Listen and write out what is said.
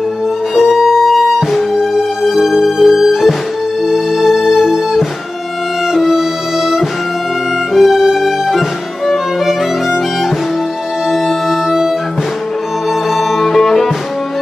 (no speech)